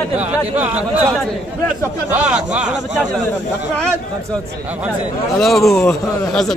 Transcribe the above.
هذا أبو حسن.